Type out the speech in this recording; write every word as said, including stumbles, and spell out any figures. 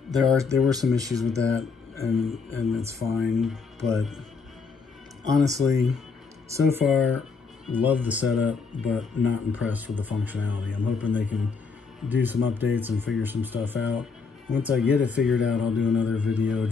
There are there were some issues with that, and, and it's fine, but honestly, so far, love the setup, but not impressed with the functionality. I'm hoping they can do some updates and figure some stuff out. Once I get it figured out, I'll do another video.